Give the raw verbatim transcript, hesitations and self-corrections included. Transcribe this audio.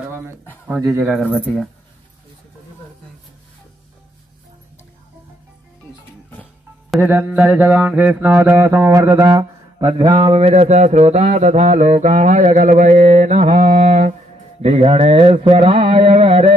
पहुंच दीजिएगा अगरबत्तियाँ। समवर्तता पद्भ्यामिदश श्रोता तथा लोकाय कल्पयेनः विगणेश्वराय वरे।